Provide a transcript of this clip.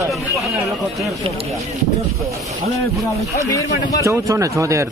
1476.